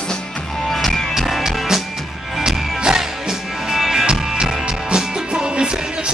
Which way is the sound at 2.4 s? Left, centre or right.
Centre.